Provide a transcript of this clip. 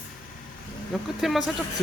그냥 끝에만 살짝.